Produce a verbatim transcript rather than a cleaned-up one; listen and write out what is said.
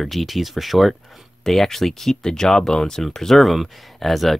Or G Ts for short, they actually keep the jawbones and preserve them as a